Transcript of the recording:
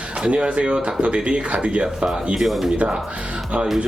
안녕하세요. 닥터데디 가득이 아빠 이대원입니다. 요즘